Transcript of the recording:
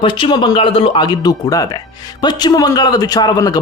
ಪಶ್ಚಿಮ ಬಂಗಾಳದಲ್ಲೂ ಆಗಿದ್ದು ಕೂಡ ಅದೇ. ಪಶ್ಚಿಮ ಬಂಗಾಳದ ವಿಚಾರವನ್ನು.